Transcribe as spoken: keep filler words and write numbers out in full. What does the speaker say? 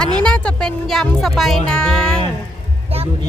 อันนี้น่าจะเป็นยำสบายนาง อยู่ดี